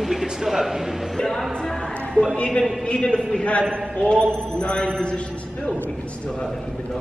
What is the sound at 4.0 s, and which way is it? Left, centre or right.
Speech, left.